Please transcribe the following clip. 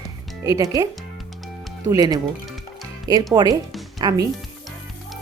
এটাকে তুলে নেব। এরপরে আমি